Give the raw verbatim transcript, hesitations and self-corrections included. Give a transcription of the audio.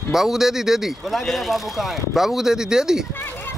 बाबू को दे दी, दे दी। बाबू कहाँ है? बाबू को दे दी, दे दी।